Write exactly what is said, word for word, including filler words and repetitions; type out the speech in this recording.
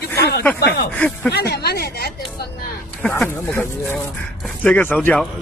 这个手脚。